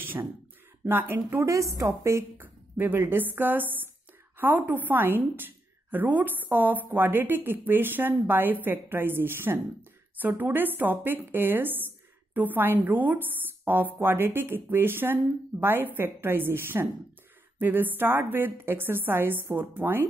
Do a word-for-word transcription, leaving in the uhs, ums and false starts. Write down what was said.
Now in today's topic, we will discuss how to find roots of quadratic equation by factorization. So today's topic is to find roots of quadratic equation by factorization. We will start with exercise four point.